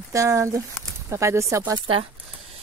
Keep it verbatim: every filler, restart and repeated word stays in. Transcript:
Papai do céu possa estar.